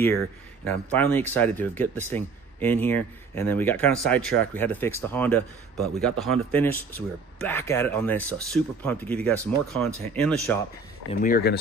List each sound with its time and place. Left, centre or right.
0.7 s speech: centre
11.1 s speech: left